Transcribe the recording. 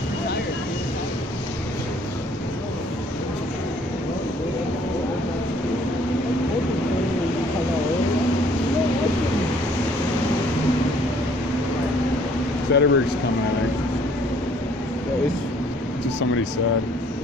Zetterberg's coming, I think. Just somebody said.